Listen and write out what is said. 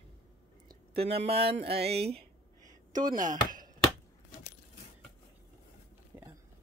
Ito naman ay tuna. Yan.